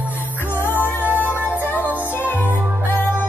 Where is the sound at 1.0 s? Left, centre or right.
Right.